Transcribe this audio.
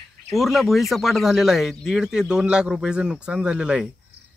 पूर्ण भुईसपाट झालेला आहे. 1.5 ते 2 लाख रुपयाचं नुकसान झालेलं आहे.